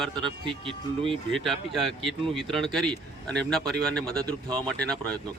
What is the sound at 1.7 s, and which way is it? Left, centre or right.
A man's voice, centre.